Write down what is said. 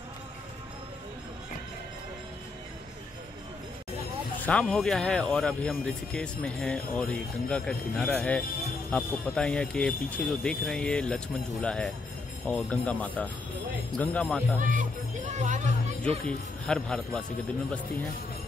शाम हो गया है और अभी हम ऋषिकेश में हैं और ये गंगा का किनारा है। आपको पता ही है कि ये पीछे जो देख रहे हैं ये लक्ष्मण झूला है और गंगा माता जो कि हर भारतवासी के दिल में बसती हैं।